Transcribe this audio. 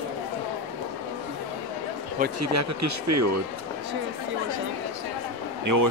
Hogy hívják a kisfiút? Sősz József.